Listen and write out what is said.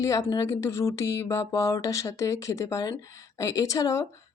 আপনারা কিন্তু রুটি বা পরোটার সাথে খেতে পারেন। এছাড়াও।